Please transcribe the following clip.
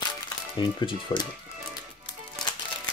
Et une petite foil.